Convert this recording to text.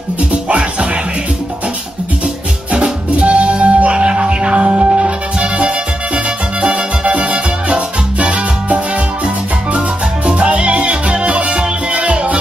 ¡Fuerza, baby! ¡Mueve la máquina! Ahí tenemos el video.